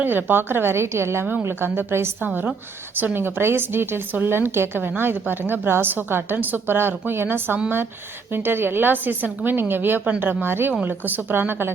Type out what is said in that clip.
இதில் பார்க்குற வெரைட்டி எல்லாமே உங்களுக்கு அந்த ப்ரைஸ் தான் வரும். ஸோ நீங்கள் ப்ரைஸ் டீட்டெயில்ஸ் சொல்லன்னு கேட்க வேணாம். இது பாருங்கள், பிராசோ காட்டன் சூப்பராக இருக்கும். ஏன்னா சம்மர், வின்டர் எல்லா சீசனுக்குமே நீங்கள் வியர் பண்ணுற மாதிரி உங்களுக்கு சூப்பரான கலெக்ஷன்.